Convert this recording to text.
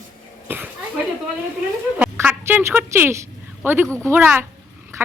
খাট চেঞ্জ করছিস? ওইদিকে ঘোড়া।